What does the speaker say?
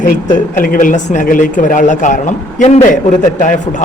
Health അല്ലെങ്കിൽ wellness മേഖലയിലേക്ക് വരാനുള്ള കാരണം എൻ്റെ ഒരു തെറ്റായ ഫുഡ്.